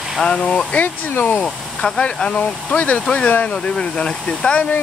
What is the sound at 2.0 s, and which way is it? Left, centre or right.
Speech, left.